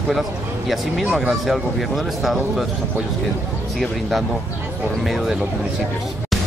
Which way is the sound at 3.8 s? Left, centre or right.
Centre.